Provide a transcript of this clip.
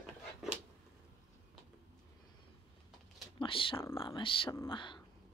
Maşallah maşallah.